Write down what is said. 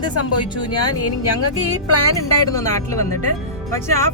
സംഭവിച്ചു? ഞങ്ങൾക്ക് ഈ പ്ലാൻ ഉണ്ടായിരുന്നു നാട്ടിൽ വന്നിട്ട്. പക്ഷെ ആ